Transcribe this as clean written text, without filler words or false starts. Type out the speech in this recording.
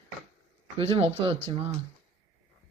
요즘 없어졌지만.